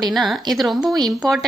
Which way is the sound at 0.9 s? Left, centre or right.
Right.